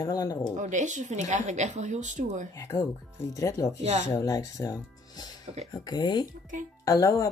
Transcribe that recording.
Wel aan de rol. Oh, deze vind ik eigenlijk echt wel heel stoer. Ja, ik ook. Van die dreadlockjes zo lijkt het wel. Oké. Oké. Oké. Aloha.